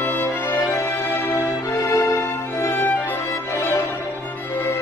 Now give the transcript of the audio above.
(no speech)